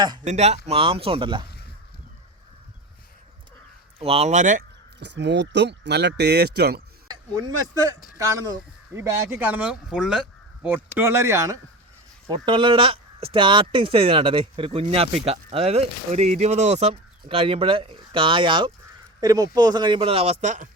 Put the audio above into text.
ഇതിന്റെ മാംസം ഉണ്ടല്ലോ, വളരെ സ്മൂത്തും നല്ല ടേസ്റ്റുമാണ്. മുൻവശത്ത് കാണുന്നതും ഈ ബാക്കിൽ കാണുന്നതും ഫുള്ള് പൊട്ടുവെള്ളരിയാണ്. പൊട്ടുവെള്ളരിയുടെ സ്റ്റാർട്ടിങ് സ്റ്റേജാണ് അതെ, ഒരു കുഞ്ഞാപ്പിക്ക. അതായത് ഒരു 20 ദിവസം കഴിയുമ്പോൾ കായാവും, ഒരു 30 ദിവസം കഴിയുമ്പോഴുള്ള അവസ്ഥ.